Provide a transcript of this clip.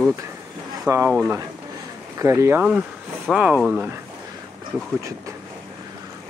Вот сауна. Кориан сауна. Кто хочет.